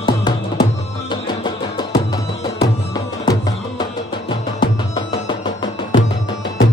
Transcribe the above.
(no speech)